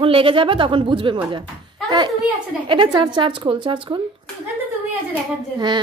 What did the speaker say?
লেগে যাবে তখন বুঝবে মজা। এটা চার্জ খোল, চার্জ খোল। হ্যাঁ।